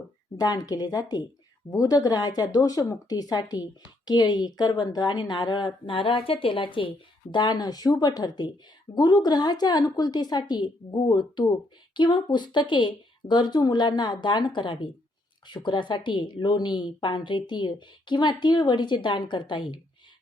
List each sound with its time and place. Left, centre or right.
0.3 s a woman's voice: left